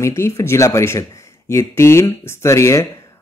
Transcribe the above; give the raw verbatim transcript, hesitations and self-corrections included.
समिति, फिर जिला परिषद। ये तीन स्तरीय।